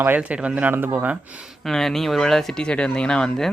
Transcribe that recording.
வயல் சைடு வந்து நடந்து போவேன். நீங்கள் ஒரு வேளை சிட்டி சைடு இருந்தீங்கன்னா வந்து.